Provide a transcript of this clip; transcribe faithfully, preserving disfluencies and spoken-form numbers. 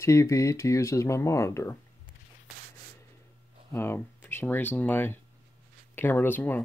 T V to use as my monitor. Um, for some reason my camera doesn't want